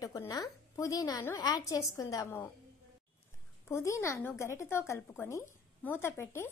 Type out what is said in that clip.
పెట్టుకున్న పుదీనాను యాడ్ చేసుకుందాము. పుదీనాను గరిటెతో కలుపుకొని మూత పెట్టి.